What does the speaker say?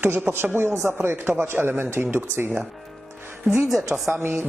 Którzy potrzebują zaprojektować elementy indukcyjne. Widzę czasami